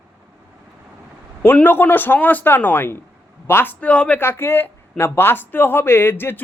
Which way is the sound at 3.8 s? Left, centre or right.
Centre.